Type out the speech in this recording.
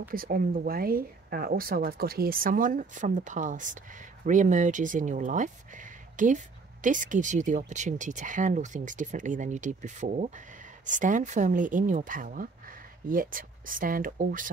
Help is on the way. Also, I've got here someone from the past reemerges in your life. This gives you the opportunity to handle things differently than you did before. Stand firmly in your power, yet stand also.